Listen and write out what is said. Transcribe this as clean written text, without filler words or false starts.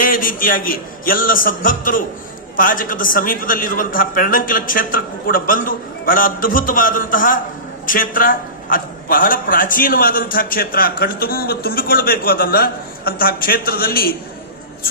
ರೀತಿಯಾಗಿ ಎಲ್ಲ ಸದ್ಭಕ್ತರು ಪಾಜಕದ ಸಮೀಪದಲ್ಲಿರುವಂತಹ ಪೆರ್ಣಂಕಿಲ ಕ್ಷೇತ್ರಕ್ಕೂ ಕೂಡ ಬಂದು ಬಹಳ ಅದ್ಭುತವಾದಂತಹ ಕ್ಷೇತ್ರ, ಬಹಳ ಪ್ರಾಚೀನವಾದಂತಹ ಕ್ಷೇತ್ರ, ಕಣ್ತುಂಬ ತುಂಬಿಕೊಳ್ಳಬೇಕು ಅದನ್ನ. ಅಂತಹ ಕ್ಷೇತ್ರದಲ್ಲಿ.